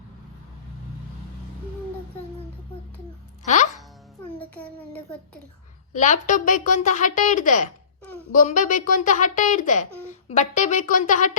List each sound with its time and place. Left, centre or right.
3.4 s speech: centre
4.4 s a child's voice: centre
5.9 s a woman's voice: left